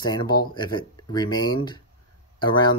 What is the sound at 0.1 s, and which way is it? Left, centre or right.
Speech, centre.